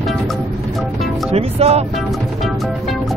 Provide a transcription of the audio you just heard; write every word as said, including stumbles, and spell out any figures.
재밌어?